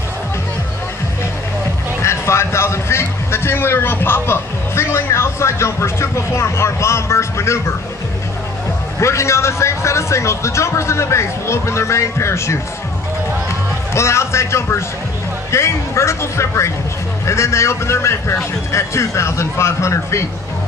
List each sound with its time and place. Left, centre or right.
2.0 s a man's voice: left
9.0 s a man's voice: left
13.9 s a man's voice: left